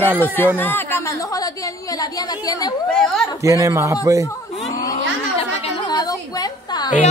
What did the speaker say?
Lociones. Cama, no solo tiene el niño de la Diana, tiene peor. Tiene más, pues. Porque no se ha dado cuenta.